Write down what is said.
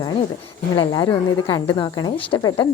ആണിത്. നിങ്ങളെല്ലാവരും ഒന്ന് ഇത് കണ്ടു നോക്കണേ. ഇഷ്ടപ്പെട്ട.